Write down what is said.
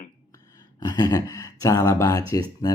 చాలా బాగా చేస్తున్నారు.